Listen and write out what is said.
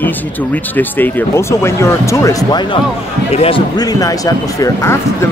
Easy to reach this stadium. Also when you're a tourist, why not? It has a really nice atmosphere. After the